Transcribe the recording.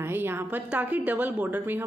है यहाँ पर, ताकि डबल बॉर्डर में हम।